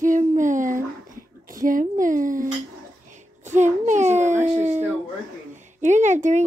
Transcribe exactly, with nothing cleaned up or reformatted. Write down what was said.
Come on. Come on. Come She said, I'm actually still working. You're not doing